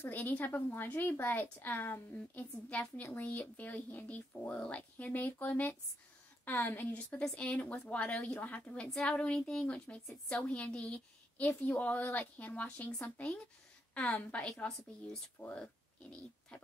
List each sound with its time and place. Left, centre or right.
0.1 s a woman's voice: left